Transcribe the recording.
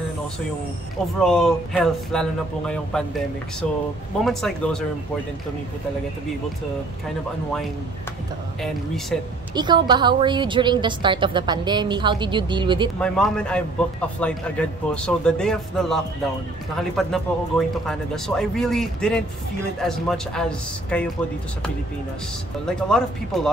And also yung overall health, lalo na po ngayong pandemic. So, moments like those are important to me po talaga to be able to kind of unwind and reset. Ikaw ba, how were you during the start of the pandemic? How did you deal with it? My mom and I booked a flight agad po. So the day of the lockdown, nakalipad na po ako going to Canada. So I really didn't feel it as much as kayo po dito sa Pilipinas. Like a lot of people lost